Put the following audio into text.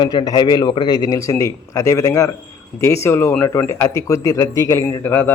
హైవేలు ఒకటిగా ఇది నిలిచింది. అదేవిధంగా దేశంలో ఉన్నటువంటి అతి కొద్ది రద్దీ కలిగినటువంటి రహదారి.